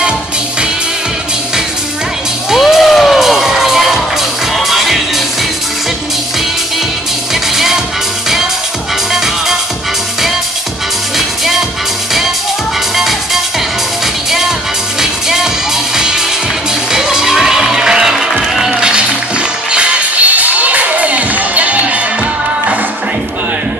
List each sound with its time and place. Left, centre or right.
2.5 s music: centre
7.5 s music: centre
9.1 s music: centre
11.1 s music: centre
12.9 s music: centre
15.0 s music: centre
16.9 s music: centre
18.8 s music: right